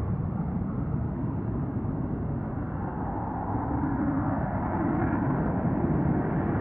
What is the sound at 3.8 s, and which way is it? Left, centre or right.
Vehicle, centre.